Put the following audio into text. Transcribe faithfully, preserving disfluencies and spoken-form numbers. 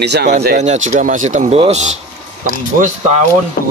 Ban-bannya juga masih tembus. Tembus tahun.